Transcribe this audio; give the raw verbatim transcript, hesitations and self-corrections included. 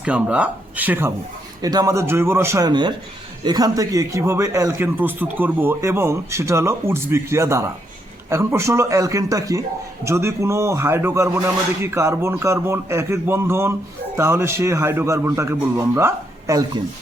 আমরা শেখাবো। এটা আমাদের জৈব রসায়নের। এখান থেকে কিভাবে অ্যালকেন প্রস্তুত করব এবং সেটা হলো উডস বিক্রিয়া দ্বারা। এখন প্রশ্ন হলো, অ্যালকেনটা কি? যদি কোনো হাইড্রোকার্বনে আমরা দেখি কার্বন কার্বন এক এক বন্ধন, তাহলে সেই হাইড্রোকার্বনটাকে বলবো আমরা অ্যালকেন।